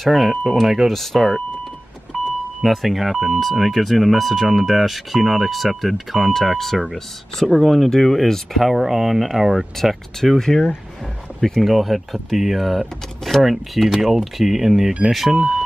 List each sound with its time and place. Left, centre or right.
0.0 s speech: centre
0.8 s speech: centre
2.1 s vehicle: right
2.6 s speech: centre
11.6 s speech: centre